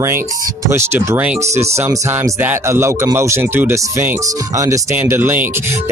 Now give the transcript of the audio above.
Strength, push the brinks is sometimes that a locomotion through the Sphinx. Understand the link.